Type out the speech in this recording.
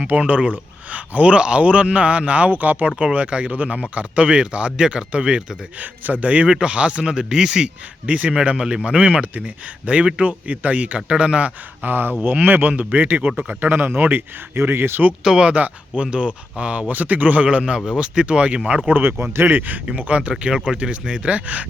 ಕಾಂಪೌಂಡರ್ಗಳು ಅವರನ್ನು ನಾವು ಕಾಪಾಡ್ಕೊಳ್ಬೇಕಾಗಿರೋದು ನಮ್ಮ ಕರ್ತವ್ಯ ಇರ್ತದೆ, ಆದ್ಯ ಕರ್ತವ್ಯ ಇರ್ತದೆ. ದಯವಿಟ್ಟು ಹಾಸನದ DC ಮೇಡಮಲ್ಲಿ ಮನವಿ ಮಾಡ್ತೀನಿ, ದಯವಿಟ್ಟು ಈ ಕಟ್ಟಡನ ಒಮ್ಮೆ ಬಂದು ಭೇಟಿ ಕೊಟ್ಟು ಕಟ್ಟಡನ ನೋಡಿ ಇವರಿಗೆ ಸೂಕ್ತವಾದ ಒಂದು ವಸತಿ ಗೃಹಗಳನ್ನು ವ್ಯವಸ್ಥಿತವಾಗಿ ಮಾಡಿಕೊಡ್ಬೇಕು ಅಂಥೇಳಿ ಈ ಮುಖಾಂತರ ಕೇಳ್ಕೊಳ್ತೀನಿ ಸ್ನೇಹಿತರೆ.